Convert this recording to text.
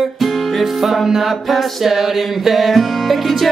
If I'm not passed out in bed. Becky.